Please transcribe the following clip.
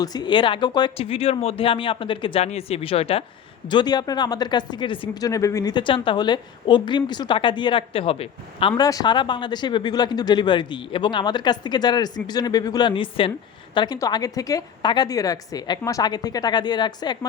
বলছি, এর আগেও কয়েকটি ভিডিওর মধ্যে আমি আপনাদেরকে জানিয়েছি এই বিষয়টা। যদি আপনারা আমাদের কাছ থেকে রেসিং পিজনের বেবি নিতে চান তাহলে অগ্রিম কিছু টাকা দিয়ে রাখতে হবে। আমরা সারা বাংলাদেশে বেবিগুলো কিন্তু ডেলিভারি দিই এবং আমাদের কাছ থেকে যারা রেসিং পিজনের বেবিগুলো নিচ্ছেন তারা কিন্তু আগে থেকে টাকা দিয়ে রাখছে, এক মাস আগে থেকে টাকা দিয়ে রাখছে, এক মাস।